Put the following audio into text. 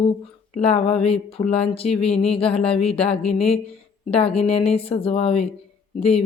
लावावे, फुलांची वेणी घालावी, दागिन्याने सजवावे. देवी.